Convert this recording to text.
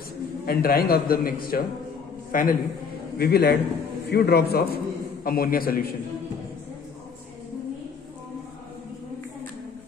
And drying up the mixture. Finally, we will add few drops of ammonia solution.